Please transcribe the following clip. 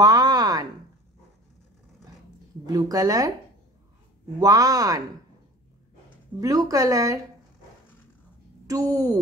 1, blue color, 1, blue color, 2.